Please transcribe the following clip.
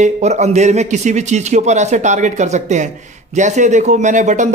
और अंधेरे में किसी भी चीज़ के ऊपर ऐसे टारगेट कर सकते हैं। जैसे देखो मैंने बटन।